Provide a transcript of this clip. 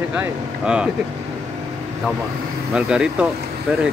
Se cae. Ah. Toma. Margarito Pérez.